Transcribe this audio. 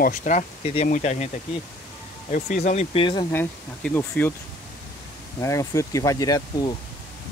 Mostrar, porque tem muita gente aqui. Eu fiz a limpeza, né, aqui no filtro, né, um filtro que vai direto pro